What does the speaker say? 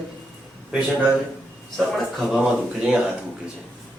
Patient આવે છે, "sir, મને ખભામાં દુખે છે," અહીંયા હાથ મૂકે છે.